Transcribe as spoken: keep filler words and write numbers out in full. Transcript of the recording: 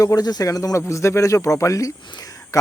করেছে, সেখানে তোমরা বুঝতে পেরেছো প্রপারলি।